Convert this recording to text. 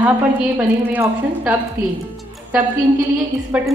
यहाँ पर ये बने हुए option tub clean. Tub clean के लिए इस बटन।